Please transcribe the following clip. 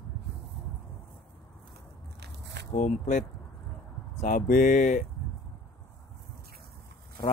Komplit cabe.